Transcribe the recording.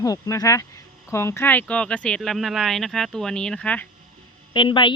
6 นะคะ ของค่ายกอเกษตรลำนารายนะคะ ตัวนี้นะคะ เป็นใบ